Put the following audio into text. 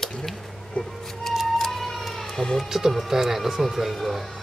いいんじゃない？これ。あ、もうちょっともったいないな、そのフライングは。